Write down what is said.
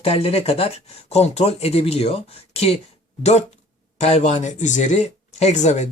Helikopterlere kadar kontrol edebiliyor ki 4 pervane üzeri hexa ve